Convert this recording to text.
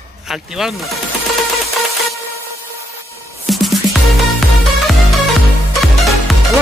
Activarnos.